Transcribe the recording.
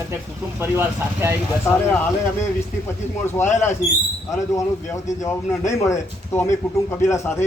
કુટુંબ પરિવાર સાથે આવી અત્યારે હાલે અમે 20થી 25 માણસો આવેલા છીએ અને જો આનો વ્યવસ્થિત જવાબ અમને નહીં મળે તો અમે કુટુંબ કબીલા સાથે.